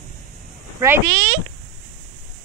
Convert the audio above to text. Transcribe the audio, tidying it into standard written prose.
Ready?